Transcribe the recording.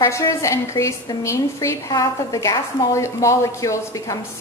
Pressure is increased, the mean free path of the gas molecules becomes